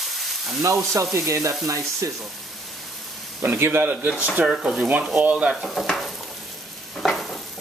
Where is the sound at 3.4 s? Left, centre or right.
Right.